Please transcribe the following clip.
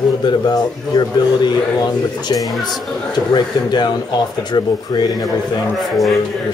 A little bit about your ability, along with James, to break them down off the dribble, creating everything for.